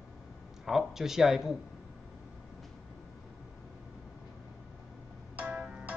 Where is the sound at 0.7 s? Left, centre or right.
Centre.